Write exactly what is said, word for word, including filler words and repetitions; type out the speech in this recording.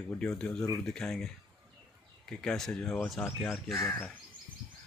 Video ज़रूर दिखाएंगे कि कैसे जो है वो अचार तैयार किया जाता है।